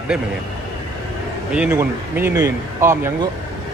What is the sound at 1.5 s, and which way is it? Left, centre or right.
Speech, centre.